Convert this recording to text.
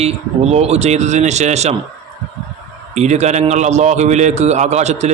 വുളൂ ചെയ്തതിന് ശേഷം ഇരുകരങ്ങൾ അള്ളാഹുവിലേക്ക് ആകാശത്തിലേക്ക്.